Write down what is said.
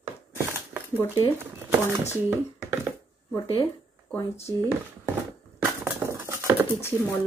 ଗୋଟେ କଇଁଚି, କିଛି।